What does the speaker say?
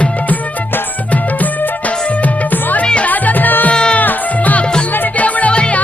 స్వామి రాజన్న, మా చల్లని దేవుడవయ్యా.